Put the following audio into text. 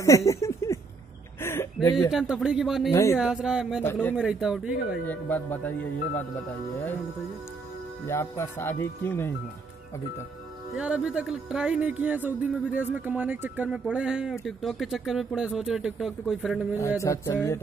नहीं, इस टाइम तफड़ी की बात नहीं है, हंस रहा है, मैं लखनऊ में रहता हूँ, ठीक है भाई। एक बात बताइए, ये बात बताइए, हाँ, बताइए। ये आपका शादी क्यों नहीं हुआ अभी तक? यार अभी तक ट्राई नहीं किए हैं, सऊदी में विदेश में कमाने के चक्कर में पड़े हैं और टिकटॉक के चक्कर में पड़े हैं, सोच रहे टिकटॉक पे कोई फ्रेंड मिल जाए तो अच्छा है। चलिए।